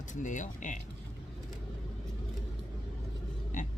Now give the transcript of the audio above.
같은데요. 예. 예.